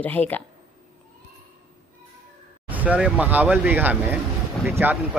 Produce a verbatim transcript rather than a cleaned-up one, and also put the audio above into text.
रहेगा। सर, ये महावल बीघा में अभी चार दिन।